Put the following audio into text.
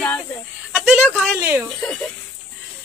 तू ले खाए ले।